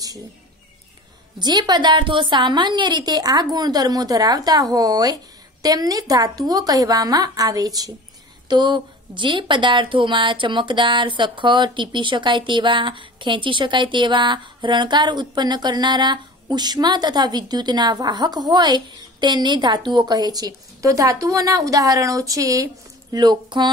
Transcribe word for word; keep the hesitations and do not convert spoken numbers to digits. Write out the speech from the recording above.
છે. જે પદાર્થો સામાન્ય રીતે આ ગુણધર્મો ધરાવતા હોય તેમને ધાતુઓ કહેવામાં આવે છે. તો જે પદાર્થોમાં ચમકદાર, સખત, ટીપી શકાય તેવા, ખેંચી શકાય તેવા, રણકાર ઉત્પન્ન કરનારા, ઉષ્મા તથા વિદ્યુતના વાહક હોય તેને ધાતુઓ કહે છે. તો ધાતુઓના ઉદાહરણો છે લોખંડ.